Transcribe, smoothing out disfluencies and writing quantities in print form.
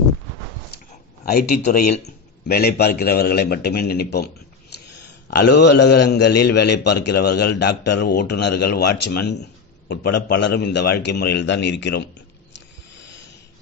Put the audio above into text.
ID துறையில் வேலை பார்க்கிறவர்களை மட்டுமே நினைப்போம். அலுவலகங்களில் வேலை பார்க்கிறவர்கள், டாக்டர், ஓட்டுநர்கள், வாட்ச்மேன் உட்பட பலரும் இந்த வாழ்க்கை முறையில் தான் இருக்கிறோம்.